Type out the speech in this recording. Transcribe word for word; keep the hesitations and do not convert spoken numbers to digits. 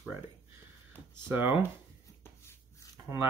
Ready. So, one last.